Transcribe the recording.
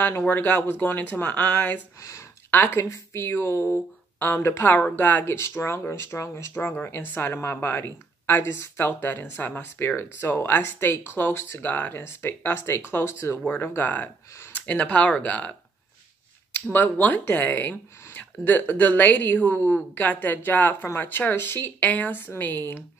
And the Word of God was going into my eyes, I can feel the power of God get stronger and stronger and stronger inside of my body. I just felt that inside my spirit. So I stayed close to God and I stayed close to the Word of God and the power of God. But one day, the lady who got that job from my church, she asked me